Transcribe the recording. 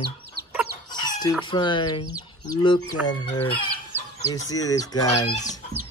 She's still trying. Look at her. You see this, guys?